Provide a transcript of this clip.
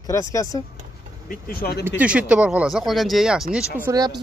Краска si? Bitta shu yerda. Bitta o'sha yerda bor xolos, qolgan joyi yaxshi. Necha pul so'rayapmiz?